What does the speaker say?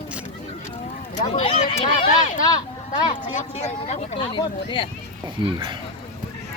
อืม